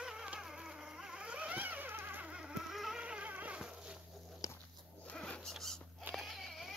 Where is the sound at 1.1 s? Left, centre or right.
Centre; by 2.3 s right.